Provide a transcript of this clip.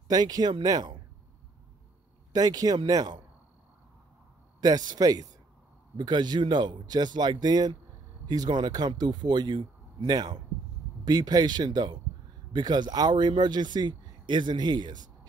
Thank him now. Thank him now. That's faith. Because you know, just like then, he's going to come through for you now. Be patient though, because our emergency isn't his.